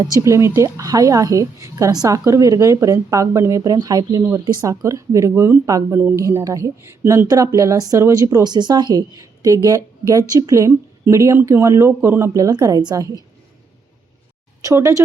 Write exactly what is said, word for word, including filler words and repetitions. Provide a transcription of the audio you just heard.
गॅसची फ्लेम इथे हाय आहे, कारण साखर विरघळेपर्यंत, पाक बनवेपर्यंत हाय फ्लेमवरती साखर विरघळून पाक बनवून घेणार आहे. नंतर आपल्याला सर्व जी प्रोसेस आहे ते गॅ गॅसची फ्लेम मिडियम किंवा लो करून आपल्याला करायचं आहे. छोट्या.